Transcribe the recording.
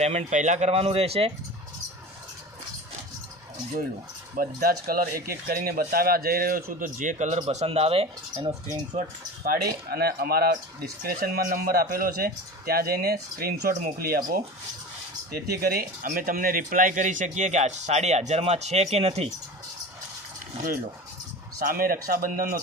Payment પહેલાં કરવાનું રહેશે. જોઈ લો, બધા જ કલર એક એક કરીને બતાવવા જઈ રહ્યો છું, તો જે કલર પસંદ આવે એનો સ્ક્રીનશોટ પાડી અને અમારા ડિસ્ક્રિપ્શનમાં નંબર આપેલો છે, ત્યાં જઈને સ્ક્રીનશોટ મોકલી આપો, તેથી કરી અમે તમને રિપ્લાય કરી શકીએ કે આ સાડી હાજરમાં છે કે નથી. જોઈ લો, સામે રક્ષાબંધનનો.